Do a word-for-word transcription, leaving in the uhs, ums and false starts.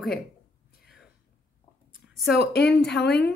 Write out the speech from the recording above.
Okay. So in telling